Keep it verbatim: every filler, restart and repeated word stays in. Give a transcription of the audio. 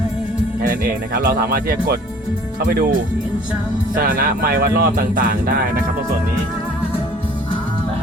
แค่นั้นเองนะครับ เราสามารถที่จะกดเข้าไปดู สถานะไมล์วัดรอบต่างๆ ได้นะครับตรงส่วนนี้